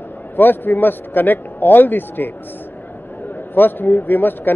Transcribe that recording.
First, we must connect all the states. First, we must connect.